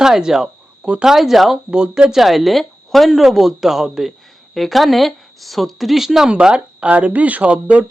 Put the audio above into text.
কোথায় যাও, কোথায় যাও বলতে চাইলে হোয়েনরো বলতে হবে। এখানে 36 নাম্বার আরবি শব্দটি।